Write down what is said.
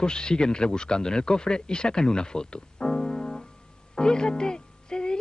Siguen rebuscando en el cofre y sacan una foto. Fíjate, se